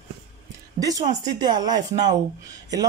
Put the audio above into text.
This one still dey alive now. A lot.